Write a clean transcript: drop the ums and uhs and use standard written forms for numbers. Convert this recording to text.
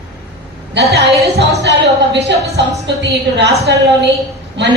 గత 5 సంవత్సరాలు ఒక విషపు సంస్కృతి ఇటు రాష్ట్రంలోని మన.